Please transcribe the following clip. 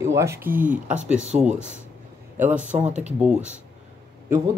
Eu acho que as pessoas, elas são até que boas. Eu vou